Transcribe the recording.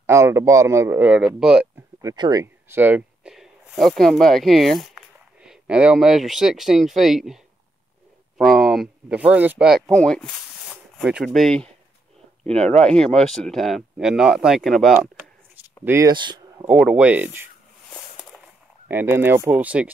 Out of the bottom of or the butt of the tree. So they'll come back here and they'll measure 16 feet from the furthest back point, which would be, you know, right here most of the time, and not thinking about this or the wedge. And then they'll pull 16.